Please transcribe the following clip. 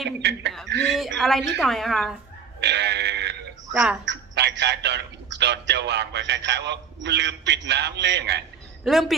มีอะไรนิดหน่อยอะค่ะ เออ จ้ะ คล้ายๆตอนจะวางไปคล้ายๆว่าลืมปิดน้ำเลยไง ลืมปิด